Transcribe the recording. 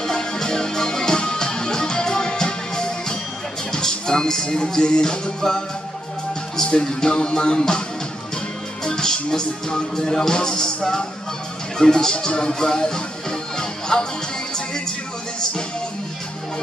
She found me sitting at the bar, spending all my money. She must have thought that I was a star, the way she jumped right in. I'm addicted to this game.